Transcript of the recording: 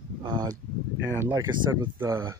And like I said with the